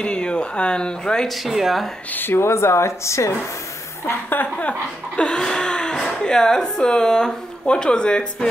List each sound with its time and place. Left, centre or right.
0.0 s speech: centre
1.2 s speech: centre
2.1 s a woman's voice: left
2.4 s speech: left
4.0 s a woman's voice: left
4.6 s speech: left
5.2 s speech: centre